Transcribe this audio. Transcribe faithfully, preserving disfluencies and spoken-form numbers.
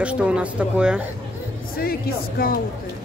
Что у нас такое? Це якісь скаути.